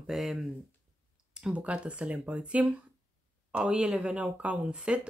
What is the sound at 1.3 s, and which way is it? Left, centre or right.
Speech, right.